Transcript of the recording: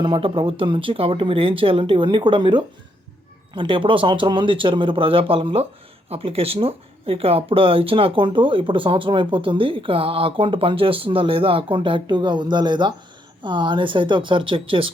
అనమాట ప్రభుత్వం నుంచి. కాబట్టి మీరు ఏం చేయాలంటే ఇవన్నీ కూడా మీరు అంటే ఎప్పుడో సంవత్సరం ముందు ఇచ్చారు మీరు ప్రజాపాలనలో అప్లికేషను. ఇక అప్పుడు ఇచ్చిన అకౌంటు ఇప్పుడు సంవత్సరం అయిపోతుంది. ఇక ఆ అకౌంట్ పనిచేస్తుందా లేదా, అకౌంట్ యాక్టివ్గా ఉందా లేదా అనేసి అయితే ఒకసారి చెక్ చేసుకో.